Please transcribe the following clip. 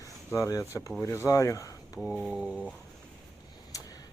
Зараз я це повирізаю.